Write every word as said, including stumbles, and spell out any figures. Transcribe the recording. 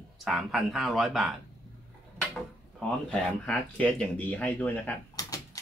สามพันห้าร้อย บาท พร้อมแถม hard case อย่างดีให้ด้วยนะครับ